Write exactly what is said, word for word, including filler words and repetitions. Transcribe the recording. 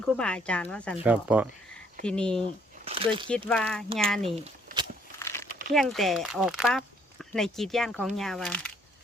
ครูบาอาจารย์ว่าสัน ครับพ่อ ทีนี้โดยคิดว่าญานี่ เพียงแต่ออกปั๊บในจิตญาณของญาว่า